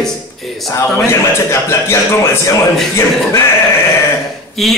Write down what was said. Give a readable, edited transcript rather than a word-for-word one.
Exactamente. A bollar machete, a platear, como decíamos en mi tiempo. Y